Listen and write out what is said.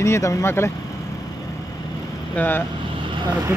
இனிய தமிழ் மக்களே,